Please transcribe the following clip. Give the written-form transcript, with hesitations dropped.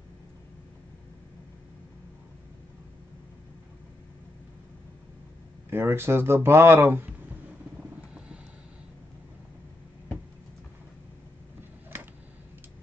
Eric says the bottom.